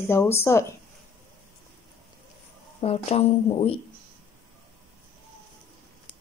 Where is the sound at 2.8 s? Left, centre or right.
Left.